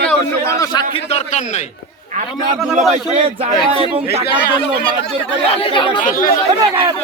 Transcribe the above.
অন্য কোনো সাক্ষীর দরকার নাই। আপনার দুলাভাইকে জায়গা এবং টাকার জন্য মারধর করে আটকায় রাখছে।